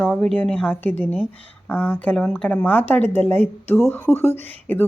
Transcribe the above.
ರಾ ವಿಡಿಯೋನೇ ಹಾಕಿದ್ದೀನಿ. ಕೆಲವೊಂದು ಕಡೆ ಮಾತಾಡಿದ್ದೆಲ್ಲ ಇತ್ತು. ಇದು.